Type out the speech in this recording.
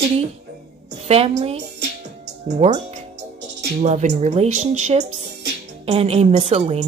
Family, work, love and relationships, and a miscellaneous.